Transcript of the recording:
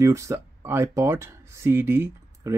Includes the iPod, CD,